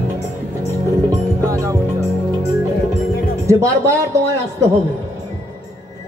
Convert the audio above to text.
যে বারবার তোমায় আসতে হবে।